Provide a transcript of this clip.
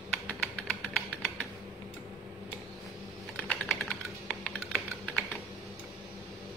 (no speech)